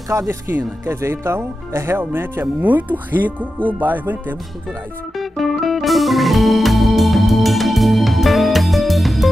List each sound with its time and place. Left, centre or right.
0.1 s speech: right
0.8 s speech: right
2.6 s speech: right
5.1 s music: centre